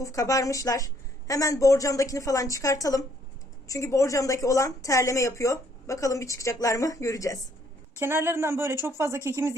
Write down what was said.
Kabarmışlar. Hemen borcamdakini falan çıkartalım. Çünkü borcamdaki olan terleme yapıyor. Bakalım bir çıkacaklar mı göreceğiz. Kenarlarından böyle çok fazla kekimiz